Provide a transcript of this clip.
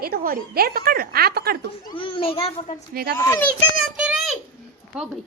એ તો હોર્યું. દે, પકડ, આ પકડ તું. મેઘા પકડ. મેઘા પકડ. નીચે જતી રહી. હો ગઈ.